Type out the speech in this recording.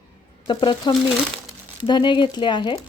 तर प्रथम मी धने घेतले आहे.